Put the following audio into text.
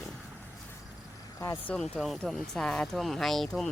พาส้มทงทมชาทมไห้ทม